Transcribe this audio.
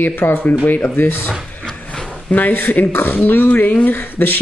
The approximate weight of this knife, including the